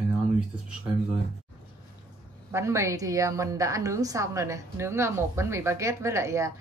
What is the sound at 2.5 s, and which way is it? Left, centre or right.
A woman's voice, centre.